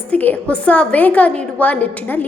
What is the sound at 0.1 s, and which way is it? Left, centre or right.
A woman's voice, left.